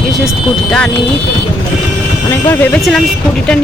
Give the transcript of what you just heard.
সে স্কুটিটা আনিনি, অনেকবার ভেবেছিলাম স্কুটিটা।